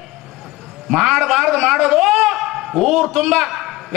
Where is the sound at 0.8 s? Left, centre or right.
Centre.